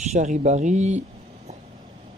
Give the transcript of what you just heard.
Charivari.